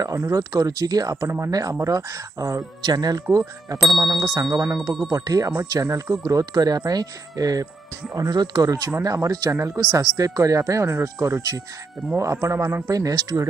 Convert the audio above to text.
ଅନୁରୋଧ କରୁଛି କି ଆପଣମାନେ ଆମର ଚ୍ୟାନେଲକୁ ଆପଣମାନଙ୍କ ସାଙ୍ଗମାନଙ୍କ ପାଖକୁ ପଠାଇ ଆମ ଚ୍ୟାନେଲକୁ ଗ୍ରୋଥ୍ କରିବା ପାଇଁ ଅନୁରୋଧ କରୁଛି, ମାନେ ଆମର ଚ୍ୟାନେଲକୁ ସବସ୍କ୍ରାଇବ୍ କରିବା ପାଇଁ ଅନୁରୋଧ କରୁଛି। ମୁଁ ଆପଣମାନଙ୍କ ପାଇଁ ନେକ୍ସଟ ଭିଡ଼ିଓ।